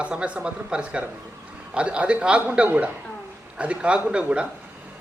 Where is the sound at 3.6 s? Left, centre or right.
Centre.